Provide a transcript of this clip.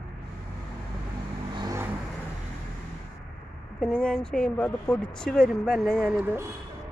പിന്നെ ഞാൻ ചെയ്യുമ്പോൾ അത് പൊടിച്ച് വരുമ്പോൾ തന്നെ ഞാനിത്.